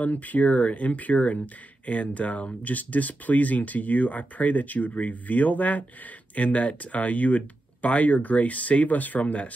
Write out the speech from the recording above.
unpure, impure, and just displeasing to you, I pray that you would reveal that and that you would, by your grace, save us from that.